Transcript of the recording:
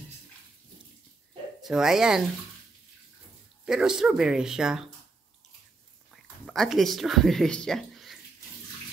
So, ayan. Pero strawberry siya. At least strawberry siya.